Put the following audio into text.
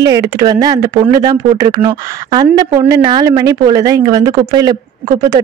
எடுத்துட்டு வந்து அந்த பொண்ணு தான் போட்டிருக்கணும். அந்த பொண்ணு 4 மணி போல தான் இங்கே வந்து குப்பை.